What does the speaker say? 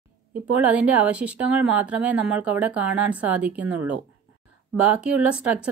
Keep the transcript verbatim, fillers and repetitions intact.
ഇപ്പോൾ അതിന്റെ അവശിഷ്ടങ്ങൾ മാത്രമേ നമ്മൾക്കവിടെ കാണാൻ സാധിക്കുന്നുള്ളൂ. ബാക്കിയുള്ള സ്ട്രക്ചർ.